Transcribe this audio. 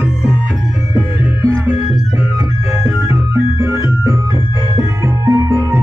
(no speech)